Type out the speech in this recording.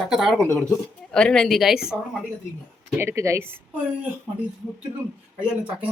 ചക്ക താഴെ കൊണ്ട് കൊടുത്തു. ഒരെണ്ണം എന്തി ഗൈസ്? അവിടെ മടി കത്തിരിക്കുക. എടുക്ക് ഗൈസ്. അയ്യോ, മടി ഒത്തിരി കയ്യെല്ലാം ചക്ക.